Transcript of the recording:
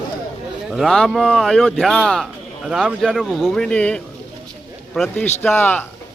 રામ અયોધ્યા રામ જન્મભૂમિની પ્રતિષ્ઠા.